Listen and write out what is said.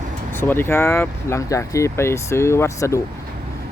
สวัสดีครับ หลังจากที่ไปซื้อวัสดุ